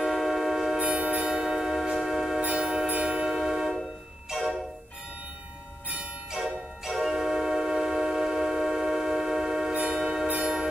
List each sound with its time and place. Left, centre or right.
0.0 s music: centre
0.8 s music: right; by 2.4 s centre
2.5 s music: centre
3.3 s music: centre
6.3 s music: centre
10.4 s a sound: centre